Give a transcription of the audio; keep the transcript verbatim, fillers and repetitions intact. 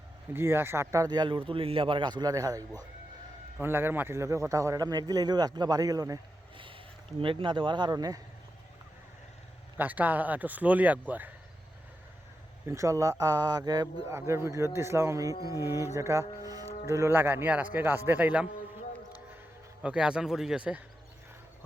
গিয়া সারটার দিয়া লুড় তুলিলে আবার গাছগুলা দেখা যাইব। তখন লাগে মাটির লগে কথা করে, এটা মেঘ দিলে গাছগুলা বাড়ি গেল নে। মেঘ না দেওয়ার কারণে গাছটা একটু স্লোলি আগুয়ার। ইনশাল্লাহ আগে আগের ভিডিও দিছিলাম আমি যেটা, এটা হইলো লাগানি, আর আজকে গাছ দেখাইলাম। ওকে, আজান পড়ে গেছে।